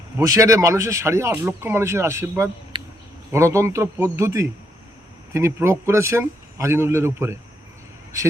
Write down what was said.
বসিরহাটের মানুষের 8.5 লক্ষ মানুষের আশীর্বাদ, গণতন্ত্র পদ্ধতি তিনি প্রয়োগ করেছেন হাজী নুরুলের উপরে। সেই।